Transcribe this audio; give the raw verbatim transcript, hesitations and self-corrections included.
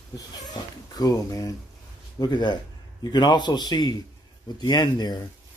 This is fucking cool, man. Look at that. You can also see with the end there.